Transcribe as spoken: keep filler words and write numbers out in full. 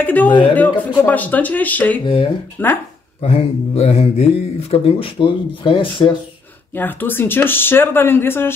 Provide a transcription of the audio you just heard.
Que deu, É, bem deu, ficou bastante recheio, É. né? Pra render e fica bem gostoso, ficar em excesso. E Arthur sentiu o cheiro da linguiça, já.